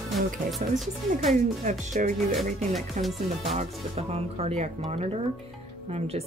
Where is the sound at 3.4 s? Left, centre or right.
Right.